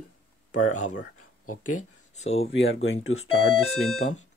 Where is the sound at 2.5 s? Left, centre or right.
Left.